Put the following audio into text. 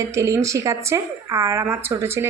Telling শেখাচ্ছে। আর আমার ছোটো ছেলে।